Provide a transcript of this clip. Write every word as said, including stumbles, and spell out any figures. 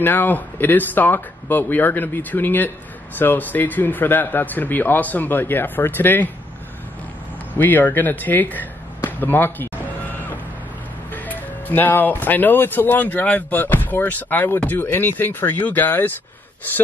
Now it is stock, but we are gonna be tuning it, so stay tuned for that. That's gonna be awesome. But yeah, for today, we are gonna take the Mach-E. Now, I know it's a long drive, but of course I would do anything for you guys. So